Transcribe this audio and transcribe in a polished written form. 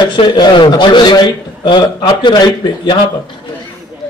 Akshay, right, आपके right पे यहाँ पर।